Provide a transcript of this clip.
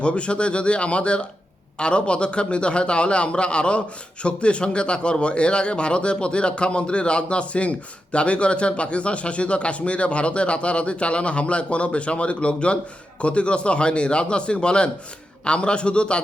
ভবিষ্যতে যদি আমাদের আরও পদক্ষেপ নিতে হয়, তাহলে আমরা আরও শক্তির সঙ্গে তা করব। এর আগে ভারতের প্রতিরক্ষামন্ত্রী রাজনাথ সিং দাবি করেছেন, পাকিস্তান শাসিত কাশ্মীরে ভারতের রাতারাতি চালানো হামলায় কোনো বেসামরিক লোকজন ক্ষতিগ্রস্ত হয়নি। রাজনাথ সিং বলেন, আমরা শুধু